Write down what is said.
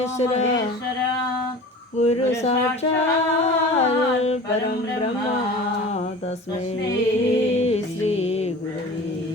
ഗുരു സാക്ഷാൽ പരം ബ്രഹ്മ തസ്മൈ ശ്രീ ഗുരവേ.